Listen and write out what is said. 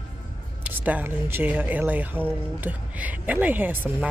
Styling gel, LA Hold. LA has some nice.